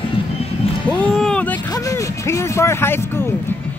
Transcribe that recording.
Ooh, they're coming! Petersburg High School.